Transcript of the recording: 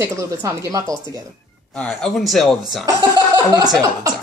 Take a little bit of time to get my thoughts together. All right, I wouldn't say all the time. I wouldn't say all the time.